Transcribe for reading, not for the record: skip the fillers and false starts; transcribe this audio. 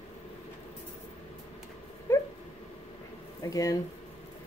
Again.